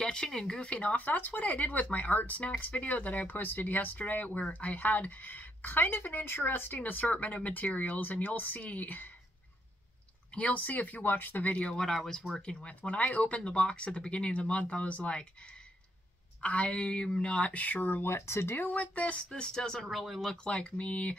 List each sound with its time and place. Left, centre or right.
0.0 s speech: centre
0.6 s speech: left
0.9 s speech: left
6.8 s speech: left
10.5 s speech: left
11.5 s speech: left
16.3 s speech: left
17.5 s speech: left
18.0 s speech: left
18.8 s speech: left
19.3 s speech: centre
19.9 s speech: centre
20.4 s speech: left